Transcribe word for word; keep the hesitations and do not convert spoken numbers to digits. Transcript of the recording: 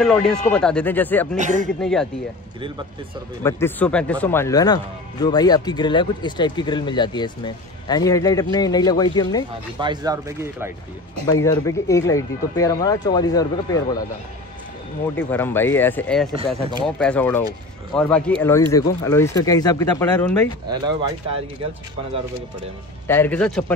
Audience को बता देते हैं, जैसे अपनी ग्रिल कितने की आती है? ग्रिल बत्तीस सौ रुपये। बत्तीस सौ पैंतीस सौ मान लो, है ना। जो भाई आपकी ग्रिल है कुछ इस टाइप की ग्रिल मिल जाती है इसमें। एंड ये हेडलाइट अपने नई लगवाई थी हमने। हाँ जी, बाईस हजार रुपए की एक लाइट थी। बाईस हजार रुपये की एक लाइट थी, तो पेयर हमारा चौवालीस हजार रुपये का पेयर पड़ा था। मोटी फर्म भाई, ऐसे ऐसे पैसा कमाओ, पैसा उड़ाओ। और बाकी एलॉइज देखो, एलॉइज का क्या हिसाब किताब पड़ा है रोहन भाई? एलॉय भाई टायर की गल छप्पन हजार रुपए के पड़े हैं। टायर के साथ छप्पन।